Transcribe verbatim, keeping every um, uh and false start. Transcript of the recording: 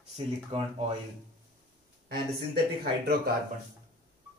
Silicone oil and synthetic hydrocarbon.